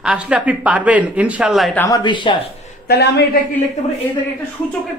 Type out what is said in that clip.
আসলে আপনি পারবেন ইনশাল্লাহ, এটা আমার বিশ্বাস। তাহলে আমি এটা কি লিখতে পারি? এই জায়গায় একটা সূচকের।